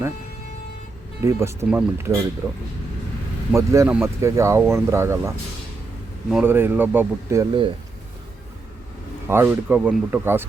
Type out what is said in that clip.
ಇಡೀ ಬಸ್ ತುಂಬ ಮಿಲ್ಟ್ರಿಯವರಿದ್ದರು. ಮೊದಲೇ ನಮ್ಮ ಅತ್ತಿಗೆಗೆ ಹಾವು ಅಂದ್ರೆ ಆಗಲ್ಲ. ನೋಡಿದ್ರೆ ಇಲ್ಲೊಬ್ಬ ಬುಟ್ಟಿಯಲ್ಲಿ ಹಾವು ಹಿಡ್ಕೊ ಬಂದ್ಬಿಟ್ಟು ಕಾಸು.